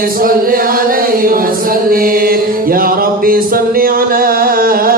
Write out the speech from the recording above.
Salli alaihi wasallim. Ya Rabbi salli ala.